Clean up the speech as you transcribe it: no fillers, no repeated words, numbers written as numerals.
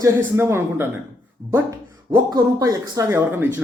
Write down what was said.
చేసేసిందేమో అనుకుంటాను నేను. బట్ ఒక్క రూపాయి ఎక్స్ట్రాగా ఎవరికైనా ఇచ్చిన.